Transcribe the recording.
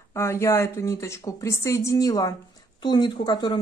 Я эту ниточку присоединила, ту нитку, которая